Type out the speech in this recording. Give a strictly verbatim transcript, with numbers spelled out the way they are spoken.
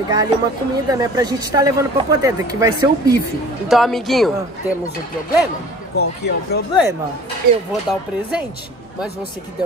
Pegar ali uma comida, né, pra gente tá levando pra Poteta, que vai ser o bife. Então, amiguinho, ah. temos um problema? Qual que é o problema? Eu vou dar o presente, mas você que der.